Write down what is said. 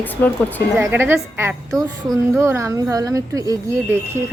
Explore করছিলাম। জায়গাটা just এত সুন্দর, আমি ভাবলাম একটু এগিয়ে দেখি।